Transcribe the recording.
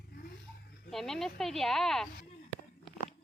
ಎಮ್ಮೆ ಮೇಯಿಸ್ತಾ ಇದೆಯಾ?